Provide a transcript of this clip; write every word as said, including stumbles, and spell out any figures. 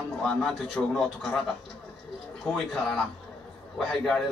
Oo aan maanta joogno oo Tukaraqa, kuwii kalena waxay gaadheen.